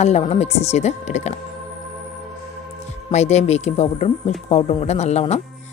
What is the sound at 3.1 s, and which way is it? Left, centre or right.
Speech, left.